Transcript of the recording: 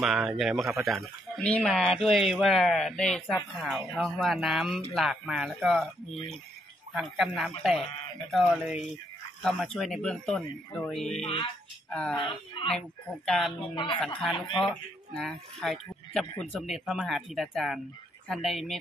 มายังไงบ้างครับอาจารย์ วันนี้มาด้วยว่าได้ทราบข่าวเนาะว่าน้ำหลากมาแล้วก็มี ทางกั้นน้ำแตกแล้วก็เลยเข้ามาช่วยในเบื้องต้นโดย ในโครงการสังฆานุเคราะห์นะคลายทุกข์เจ้าคุณสมเด็จพระมหาธีราจารย์ท่านได้เมต